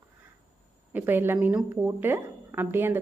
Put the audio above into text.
இப்போ எல்லா மீனும் போட்டு அப்படியே அந்த